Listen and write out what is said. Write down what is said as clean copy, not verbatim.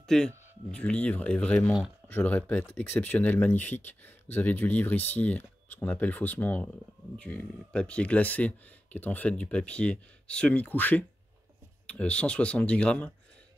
Du livre est vraiment, je le répète, exceptionnel, magnifique. Vous avez du livre ici, ce qu'on appelle faussement du papier glacé, qui est en fait du papier semi-couché, 170 grammes.